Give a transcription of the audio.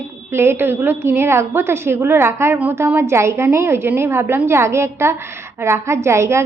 Plate ওইগুলো কিনে রাখবো। তো সেগুলো রাখার মতো আমার জায়গা নেই, ওই জন্যেই ভাবলাম যে আগে একটা রাখার জায়গা।